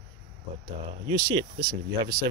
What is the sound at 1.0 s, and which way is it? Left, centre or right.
Speech, centre.